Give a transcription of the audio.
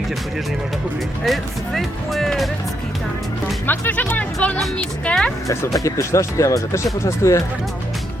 Gdzie w Chodzieży nie można kupić. Zwykły rycki tam. Ma ktoś jakąś wolną miskę? Jak są takie pyszności, to ja może też się poczęstuję.